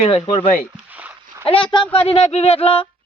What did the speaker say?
ભાઈ. અલે ચમ કરી નહીં પીવી એટલે?